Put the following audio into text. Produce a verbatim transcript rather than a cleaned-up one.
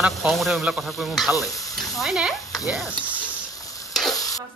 মানে খং উঠে, এইবিলাক কথা কৈ মোৰ ভাল লাগে। হয়নে? য়েছ।